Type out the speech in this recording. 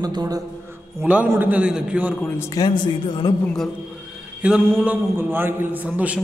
எண்ணத்தோடு உங்களால் முடிந்ததை இந்த QR கோடில் ஸ்கேன் செய்து அனுப்புங்கள். இதன் மூலம் உங்கள் வாழ்க்கையில் சந்தோஷம்.